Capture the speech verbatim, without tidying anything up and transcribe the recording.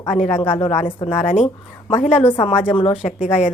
అన్ని రంగాల్లో రాణిస్తున్నారని, మహిళలు సమాజంలో శక్తిగా.